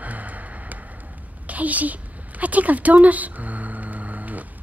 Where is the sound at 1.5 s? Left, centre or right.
Right.